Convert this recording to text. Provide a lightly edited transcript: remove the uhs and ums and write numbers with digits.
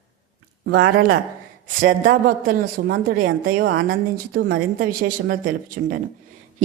వారల శ్రద్ధాభక్తులను సుమంతుడు ఎంతయో ఆనందించుతూ మరింత విశేషములు తెలుపుచుండెను.